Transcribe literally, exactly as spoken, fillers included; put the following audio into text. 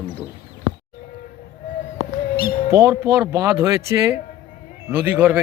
পর পর বাঁধ হয়েছে, নদীগর্ভে।